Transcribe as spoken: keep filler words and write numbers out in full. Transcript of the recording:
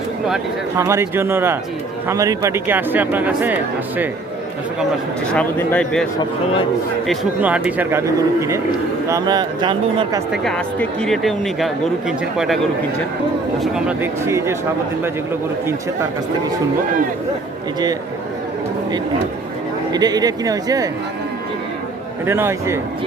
শুকনো হাড্ডি সার। খামারির জন্য ওরা। জি, জি। খামারির পার্টি কি আসছে আপনার কাছে? আসছে। দর্শক, আমরা শুনছি শাহাবুদ্দিন ভাই বেশ সবসময় এই শুকনো হাড্ডিসার গাভী গরু কিনে। তো আমরা জানবো ওনার কাছ থেকে আজকে কি রেটে উনি গা- গরু কিনছেন, কয়টা গরু কিনছেন। দর্শক, আমরা দেখছি এই যে শাহাবুদ্দিন ভাই যেগুলো গরু কিনছে তার কাছ থেকে শুনবো। এই যে এ- এটা এটা কিনা হয়েছে, এটা নেওয়া হয়েছে।